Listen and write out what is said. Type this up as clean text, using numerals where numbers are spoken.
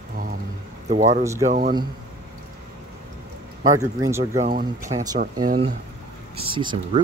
The water's going. Microgreens are going. Plants are in. You see some root.